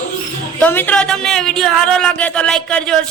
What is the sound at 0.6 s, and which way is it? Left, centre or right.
A woman's voice, centre.